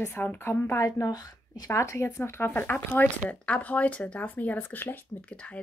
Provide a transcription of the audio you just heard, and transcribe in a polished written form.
Sound kommen bald noch. Ich warte jetzt noch drauf, weil ab heute darf mir ja das Geschlecht mitgeteilt.